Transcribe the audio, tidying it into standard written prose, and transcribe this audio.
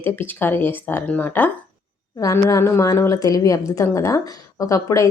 పిచికారీ చేస్తారనమాట. రాను రాను మానవుల తెలివి అద్భుతం కదా. ఒకప్పుడు.